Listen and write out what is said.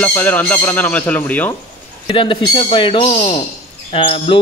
Feather வந்த அப்புறம் தான் நம்மளை சொல்ல முடியும். இது அந்த ஃபிஷர் பைடும் ப்ளூ.